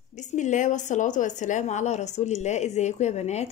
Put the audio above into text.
بسم الله والصلاة والسلام على رسول الله. ازيكم يا بنات؟